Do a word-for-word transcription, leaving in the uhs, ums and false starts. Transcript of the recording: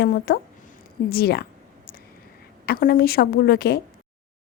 মতো জিরা। এখন আমি সবগুলোকে।